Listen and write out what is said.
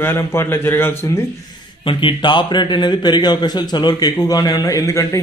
వేలంపాట్లో జరగాల్సింది. మనకి top rate అనేది పెరిగే అవకాశాలు చాలా వరకు ఎక్కువగానే ఉన్నాయి. ఎందుకంటే.